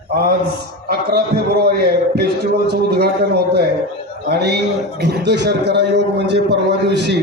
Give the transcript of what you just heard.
आज 11 फेब्रुवारी आहे, फेस्टिवलचं उद्घाटन होत आहे आणि दुग्ध शर्करा योग म्हणजे परवा दिवशी.